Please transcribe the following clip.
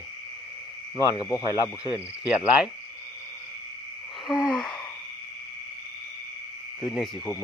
นอนก็บ่ค่อยหลับเมื่อคืน เครียดหลาย คือจั่งซี้คุ